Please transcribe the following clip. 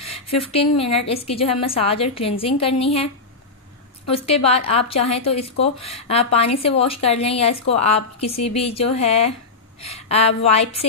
15 minute इसकी जो है मसाज और क्लिनजिंग करनी है। उसके बाद आप चाहें तो इसको पानी से वॉश कर लें या इसको आप किसी भी जो है वाइप से।